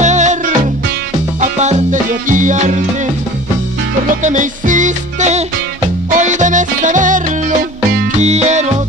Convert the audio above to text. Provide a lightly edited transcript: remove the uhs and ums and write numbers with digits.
Aparte de odiarte por lo que me hiciste, hoy debes saberlo, quiero.